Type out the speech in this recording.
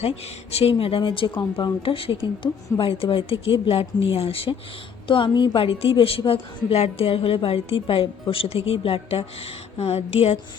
সেই ম্যাডামের যে কম্পাউন্ডার, সে কিন্তু বাড়িতে বাড়িতে গিয়ে ব্লাড নিয়ে আসে। তো আমি বাড়িতেই বেশিরভাগ ব্লাড দেওয়ার হলে বাড়িতেই বসে থেকেই ব্লাডটা দেওয়ার।